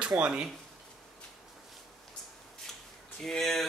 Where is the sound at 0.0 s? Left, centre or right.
Right.